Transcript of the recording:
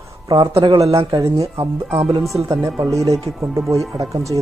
പ്രാർത്ഥനകളെല്ലാം കഴിഞ്ഞ് ആംബുലൻസിൽ തന്നെ പള്ളിയിലേക്ക് കൊണ്ടുപോയി അടക്കം ചെയ്തു.